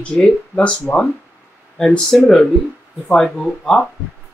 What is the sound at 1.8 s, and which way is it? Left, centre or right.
Speech, centre.